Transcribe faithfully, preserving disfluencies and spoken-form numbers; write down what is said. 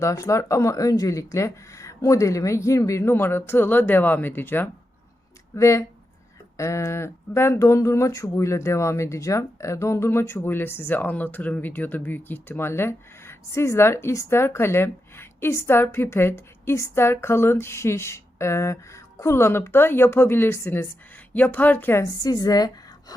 Arkadaşlar, ama öncelikle modelime yirmi bir numara tığla devam edeceğim. Ve e, ben dondurma çubuğuyla devam edeceğim. E, dondurma çubuğuyla size anlatırım videoda büyük ihtimalle. Sizler ister kalem, ister pipet, ister kalın şiş e, kullanıp da yapabilirsiniz. Yaparken size